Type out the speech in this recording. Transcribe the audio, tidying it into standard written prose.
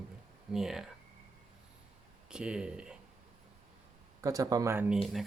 เนี่ย โอเค ก็จะประมาณนี้นะ